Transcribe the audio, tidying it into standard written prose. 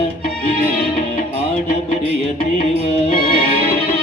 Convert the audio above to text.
ಈ ನೆಲದ ಹಾಡ ಬರೆಯತೇವ.